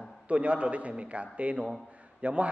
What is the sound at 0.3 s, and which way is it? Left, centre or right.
A man's voice, right.